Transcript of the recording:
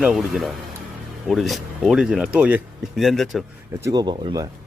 오리지널. 오리지널. 오리지널. 또 얘, 옛날처럼 찍어봐. 얼마야?